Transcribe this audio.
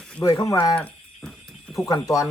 ด้วยคำว่า ทุกขั้นตอน